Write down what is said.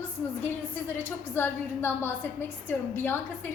Mısınız? Gelin sizlere çok güzel bir üründen bahsetmek istiyorum. Bianca.